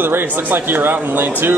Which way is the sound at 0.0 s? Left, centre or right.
Right.